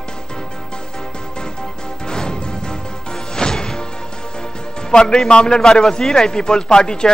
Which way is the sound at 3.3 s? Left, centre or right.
Centre.